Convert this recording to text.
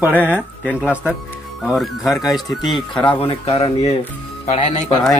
पढ़े हैं 10 क्लास तक और घर का स्थिति खराब होने के कारण ये पढ़ाई